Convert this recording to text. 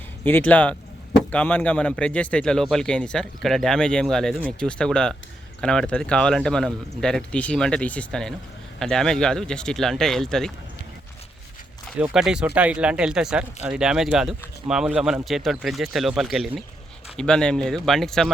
ఇది ఇట్లా కామన్గా మనం ప్రెస్ చేస్తే ఇట్లా లోపలికి అయింది సార్. ఇక్కడ డ్యామేజ్ ఏం కాలేదు, మీకు చూస్తే కూడా కనబడుతుంది. కావాలంటే మనం డైరెక్ట్ తీసిమంటే తీసిస్తాను నేను. ఆ డ్యామేజ్ కాదు, జస్ట్ ఇట్లా అంటే వెళ్తుంది. ఇది ఒక్కటి సొట్టా ఇట్లా అంటే వెళ్తుంది సార్, అది డ్యామేజ్ కాదు. మామూలుగా మనం చేతితో ప్రెస్ చేస్తే లోపలికి వెళ్ళింది, ఇబ్బంది ఏం లేదు. బండికి సంబంధించి.